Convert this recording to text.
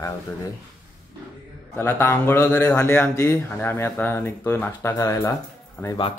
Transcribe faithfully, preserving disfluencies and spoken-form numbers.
काय होतं ते. चला, आता आंघोळ वगैरे झाली आमची आणि आम्ही आता निघतोय नाश्ता करायला आणि बाकी.